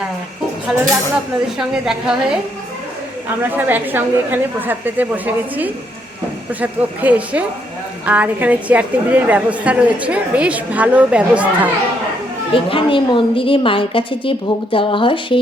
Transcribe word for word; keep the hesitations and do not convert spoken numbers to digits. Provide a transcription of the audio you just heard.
হ্যাঁ, খুব ভালো লাগলো আপনাদের সঙ্গে দেখা হয়ে। আমরা সব একসঙ্গে এখানে প্রসাদ পেতে বসে গেছি প্রসাদ কক্ষে এসে। আর এখানে চেয়ার টেবিলের ব্যবস্থা রয়েছে, বেশ ভালো ব্যবস্থা। এখানে মন্দিরে মায়ের কাছে যে ভোগ দেওয়া হয় সেই।